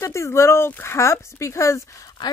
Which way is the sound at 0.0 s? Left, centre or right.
Left.